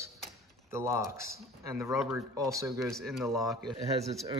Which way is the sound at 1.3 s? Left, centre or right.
Centre.